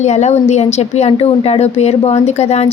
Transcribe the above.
ఎలా ఉంది అని చెప్పి అంటూ ఉంటాడు. పేరు బాగుంది కదా అని.